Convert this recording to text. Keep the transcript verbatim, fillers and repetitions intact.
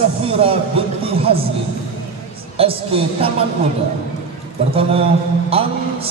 Safira binti Hazlin, S K Taman Muda, bertemu Ang.